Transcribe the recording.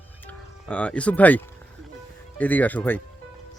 ইউসুফ ভাই, এদিকে আসো ভাই।